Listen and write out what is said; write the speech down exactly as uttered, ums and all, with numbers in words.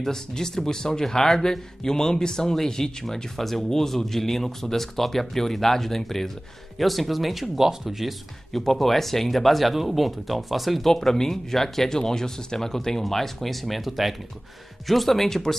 Distribuição de hardware e uma ambição legítima de fazer o uso de Linux no desktop a prioridade da empresa. Eu simplesmente gosto disso e o Pop O S ainda é baseado no Ubuntu, então facilitou para mim, já que é de longe o sistema que eu tenho mais conhecimento técnico. Justamente por